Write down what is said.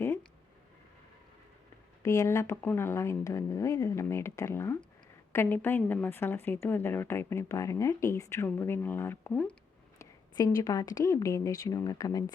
இப்போ எல்லா பக்கமும் நல்லா வெந்து வந்ததும் இதை நம்ம எடுத்துடலாம். கண்டிப்பாக இந்த மசாலா சேர்த்து ஒரு தடவை ட்ரை பண்ணி பாருங்கள். டேஸ்ட் ரொம்பவே நல்லாயிருக்கும். செஞ்சு பார்த்துட்டு எப்படி இருந்துச்சுன்னு உங்கள் கமெண்ட்ஸ்.